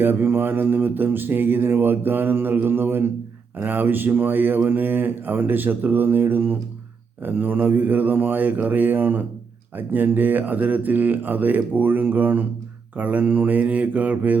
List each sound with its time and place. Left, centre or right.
0.0 s mantra: right